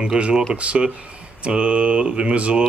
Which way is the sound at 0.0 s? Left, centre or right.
Right.